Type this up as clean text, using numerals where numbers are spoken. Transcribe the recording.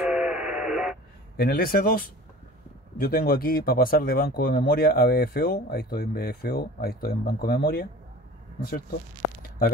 En el S2 yo tengo aquí para pasar de banco de memoria a BFO, ahí estoy en BFO, ahí estoy en banco de memoria, ¿no es cierto? Acá.